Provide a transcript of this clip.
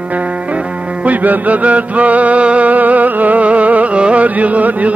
Uy bende dert var yığın yığın.